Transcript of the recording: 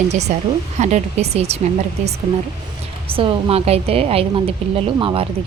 చేశారు. 100 rupees each మెంబర్కి తీసుకున్నారు. So మాకైతే 5 మంది పిల్లలు, మా వారి.